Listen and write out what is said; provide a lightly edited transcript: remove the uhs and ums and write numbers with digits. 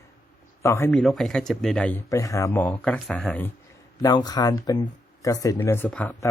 ต่อให้มีโรคภัยไข้เจ็บใดๆ ไปหาหมอก็รักษาหาย ดาวอังคารเป็นเกษตรในเรือนสุภะแปล